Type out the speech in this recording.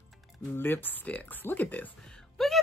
Lipsticks. Look at this. Look at